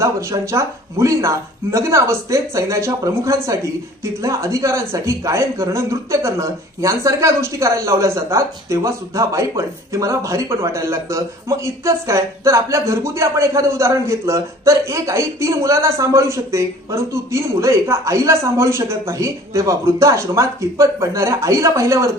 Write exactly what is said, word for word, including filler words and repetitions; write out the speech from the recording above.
वर्षांच्या मुलींना नग्न अवस्थेत सैन्याच्या प्रमुखांसाठी, तिथल्या अधिकाऱ्यांसाठी गायन करणं, नृत्य करणं यांसारख्या गोष्टी करायला लावल्या जातात, तेव्हा सुद्धा बाईपण हे मला भारी पण वाटायला लागतं. मग इतकंच काय, तर आपल्या घरगुती आपण एखादं उदाहरण घेतलं तर एक आई तीन मुलांना सांभाळू शकते, परंतु तीन मुलं एका आईला सांभाळू शकत नाही. तेव्हा वृद्धाश्रमात कितपत पडणाऱ्या आईला पाहिल्यावर.